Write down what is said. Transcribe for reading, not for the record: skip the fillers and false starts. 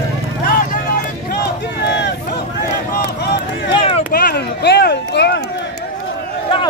درد کافیه، سفره ما خالیه.